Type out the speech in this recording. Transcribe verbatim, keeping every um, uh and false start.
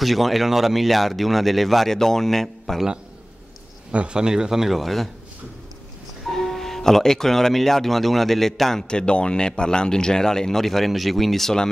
Eccoci con Eleonora Migliardi, una delle varie donne, parla... Allora, fammi, fammi provare, dai. Allora, ecco Eleonora Migliardi, una, una delle tante donne, parlando in generale e non riferendoci quindi solamente